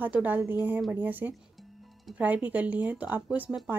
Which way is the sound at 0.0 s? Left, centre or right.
Right.